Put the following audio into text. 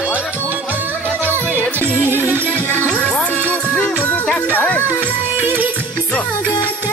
1 2 3 भन्नु ठ्याक्क है।